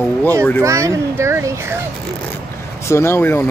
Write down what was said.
What we're doing. Driving dirty. So now we don't know.